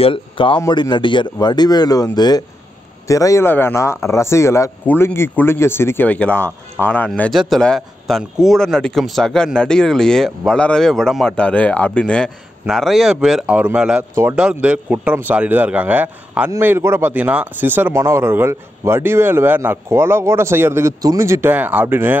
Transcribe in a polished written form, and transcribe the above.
Comedy நடிகர் வடிவேலு வந்து திரையில் வேணால் ரசிகர்களை குலுங்கி குலுங்கி சிரிக்க வைக்கலாம், ஆனால் நிஜத்தில் தன் கூட நடிக்கும் சக நடிகர்களையே வளரவே விடமாட்டார் அப்படின்னு நிறைய பேர் அவர் மேலே தொடர்ந்து குற்றம் சாட்டிட்டு தான் இருக்காங்க. அண்மையில் கூட பார்த்தீங்கன்னா சிசர் மனோகர் அவர்கள் வடிவேலுவை நான் கொலை கூட செய்யறதுக்கு துணிஞ்சிட்டேன் அப்படின்னு.